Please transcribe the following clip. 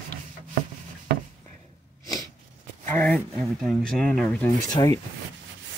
Alright, everything's in, everything's tight.